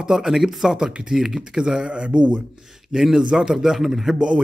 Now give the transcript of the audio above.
أنا جبت زعتر كتير، جبت كذا عبوة، لأن الزعتر ده إحنا بنحبه قوي.